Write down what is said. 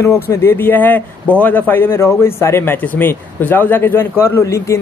Box में दे दिया है, बहुत ज़्यादा फायदे में रहोगे इन सारे मैचेस में। तो जाओ जाके ज्वाइन कर लो, लिंक।